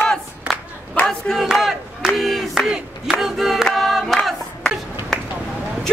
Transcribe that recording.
Baskılar bizi yıldıramaz.